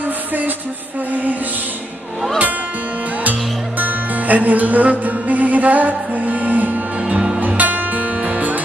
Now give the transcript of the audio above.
Face to face, and you look at me that way.